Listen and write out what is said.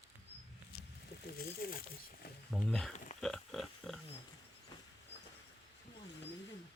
또 냄새 맡고 있을게요. 먹네. 냄새 맡.